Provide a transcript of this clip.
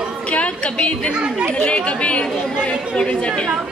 क्या कभी दिन ढले कभी वो, what is that?